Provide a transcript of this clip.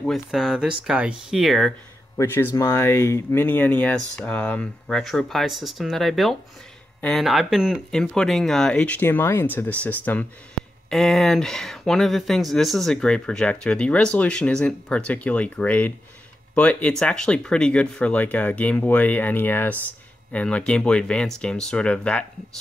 With this guy here, which is my mini NES RetroPie system that I built. And I've been inputting HDMI into the system. And one of the things, this is a great projector. The resolution isn't particularly great, but it's actually pretty good for like a Game Boy NES and like Game Boy Advance games, sort of that.